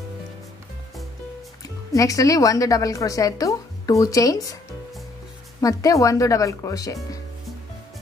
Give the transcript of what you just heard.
ನೆಕ್ಸ್ಟಲ್ಲಿ ಒಂದು double crochet ಆಯಿತು, 2 chains ಮತ್ತು ಒಂದು ಡಬಲ್ ಕ್ರೋಶೆ.